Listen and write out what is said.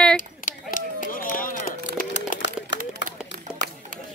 Good honor.